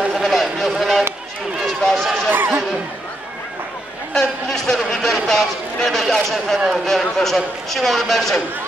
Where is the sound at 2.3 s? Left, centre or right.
Right.